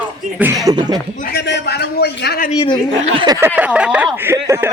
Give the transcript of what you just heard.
มึงก็เดินมาแล้วโว้ยอีก5 นาทีถึงมึงไม่ได้หรอ